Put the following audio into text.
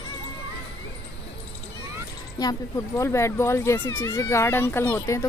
यहाँ पे football, bat ball जैसी चीज़ें गार्ड अंकल होते हैं तो।